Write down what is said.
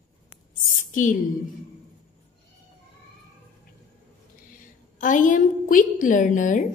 Skill. I am quick learner.